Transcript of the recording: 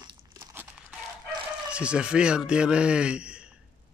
Si se fijan, tiene.